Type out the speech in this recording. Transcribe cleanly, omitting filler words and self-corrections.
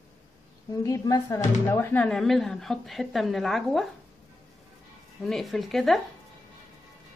ونجيب مثلا لو إحنا هنعملها نحط حتة من العجوة ونقفل كده.